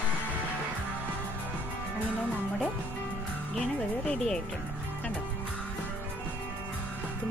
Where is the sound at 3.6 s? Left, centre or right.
Centre.